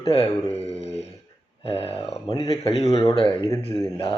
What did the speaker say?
ஒரு மனித கழிவுகளோடு இருந்ததுன்னா.